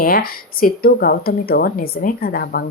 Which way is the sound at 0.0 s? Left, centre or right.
Left.